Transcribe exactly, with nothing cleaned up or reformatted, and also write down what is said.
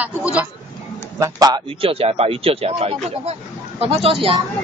来，来，把鱼救起来，把鱼救起来，把鱼救起来，把它抓起来。